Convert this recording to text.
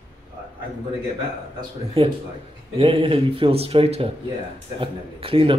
I'm going to get better. That's what it feels like. Yeah, you feel straighter. Yeah, definitely. I cleaned up.